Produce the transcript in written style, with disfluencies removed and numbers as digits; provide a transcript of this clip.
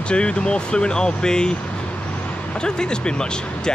Do, the more fluent I'll be. I don't think there's been much.